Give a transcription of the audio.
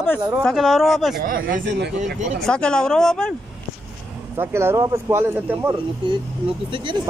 Pues, saque la droga, pues. Saque la droga, pues. Saque la droga, pues, ¿cuál es el temor? Lo que usted quiere.